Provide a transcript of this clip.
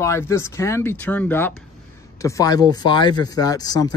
This can be turned up to 505 if that's something.